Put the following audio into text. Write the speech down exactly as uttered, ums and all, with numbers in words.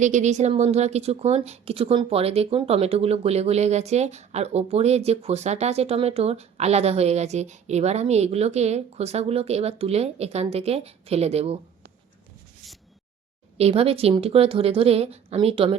রেখে দিয়েছিলাম বন্ধুরা কিছুক্ষণ। কিছুক্ষণ পরে দেখুন টমেটোগুলো গলে গলে গেছে, আর ওপরে যে খোসাটা আছে টমেটোর আলাদা হয়ে গেছে। এবার আমি এগুলোকে, খোসাগুলোকে এবার তুলে এখান থেকে ফেলে দেব। এইভাবে চিমটি করে ধরে ধরে আমি টমেটো।